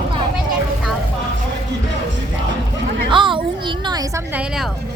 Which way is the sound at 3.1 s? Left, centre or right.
Right.